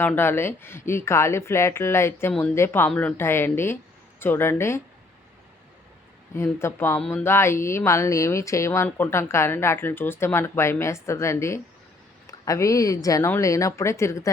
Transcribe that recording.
ఉండాలి. ఈ ఖాళీ ఫ్లాట్లలో అయితే ముందే పాములు ఉంటాయండి. చూడండి ఎంత పాము ఉందో. అవి మనల్ని ఏమీ చేయమనుకుంటాం కానీ వాటిని చూస్తే మనకు భయం వేస్తుందండి. అవి జనం లేనప్పుడే తిరుగుతాయి.